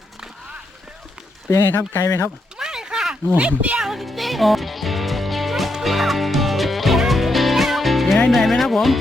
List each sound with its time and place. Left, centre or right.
1.9 s speech: left
2.6 s a sound: centre
3.3 s speech: right
3.8 s music: centre